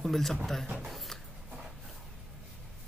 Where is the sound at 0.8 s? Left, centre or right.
Centre.